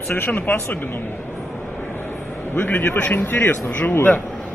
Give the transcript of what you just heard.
Совершенно по-особенному. Выглядит очень интересно вживую. Да.